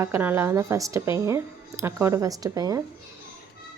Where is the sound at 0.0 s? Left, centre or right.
Centre.